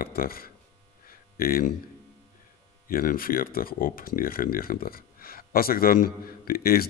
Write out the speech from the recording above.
En 41 op 99. As ek dan die S